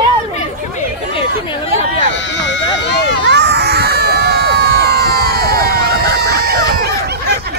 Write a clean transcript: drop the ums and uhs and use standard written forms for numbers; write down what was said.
Come here, come here, come here, come here. Let me help you out. Come on, you ready?